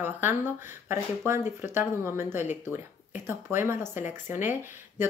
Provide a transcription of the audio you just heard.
Trabajando para que puedan disfrutar de un momento de lectura. Estos poemas los seleccioné de